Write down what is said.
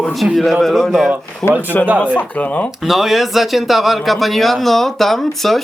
Ci levelonie. Trudno. Walczymy Kurczę, no dalej. masakra, no. No jest zacięta walka, pani Joanno, tam coś.